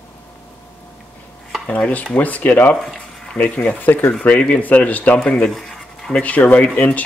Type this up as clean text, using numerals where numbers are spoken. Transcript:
And I just whisk it up, making a thicker gravy instead of just dumping the mixture right into